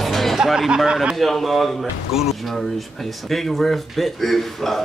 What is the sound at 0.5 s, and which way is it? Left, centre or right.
Speech, centre.